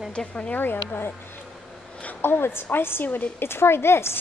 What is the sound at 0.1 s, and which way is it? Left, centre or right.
Speech, centre.